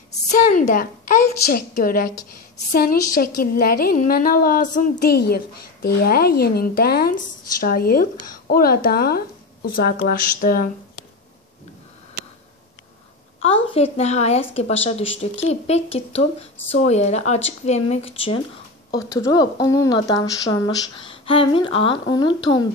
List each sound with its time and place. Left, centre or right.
0.3 s a woman's voice: left
13.4 s a woman's voice: left